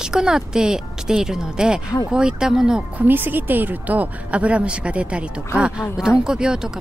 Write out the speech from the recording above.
きくなってきているので、こういったものを混みすぎているとアブラムシが出たりとか、うどんこ病とか。